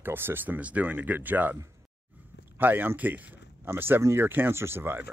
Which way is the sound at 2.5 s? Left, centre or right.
Right.